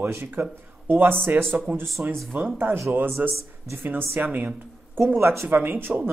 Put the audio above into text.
Ou acesso a condições vantajosas de financiamento, cumulativamente ou não.